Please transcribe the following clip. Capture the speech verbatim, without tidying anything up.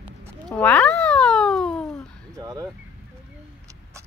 Wow. You got it.